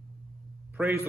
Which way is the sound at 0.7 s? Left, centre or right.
Centre.